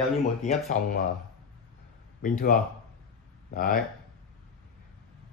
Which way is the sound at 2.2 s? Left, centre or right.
Left.